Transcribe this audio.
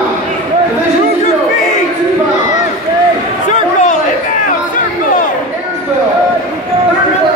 Move your feet! Circle, inbound, circle!